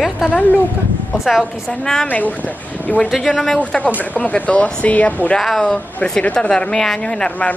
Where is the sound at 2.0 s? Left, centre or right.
Centre.